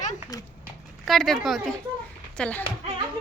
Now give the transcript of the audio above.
काढतात पावते. चला.